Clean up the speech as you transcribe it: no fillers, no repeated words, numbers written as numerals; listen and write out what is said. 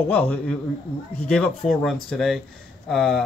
Well, he gave up 4 runs today.